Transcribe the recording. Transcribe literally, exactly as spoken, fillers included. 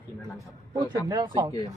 ทีมนั้นๆครับ พูดถึงเรื่องของ ซีเกม